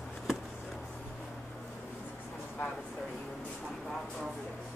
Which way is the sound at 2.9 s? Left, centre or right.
Centre.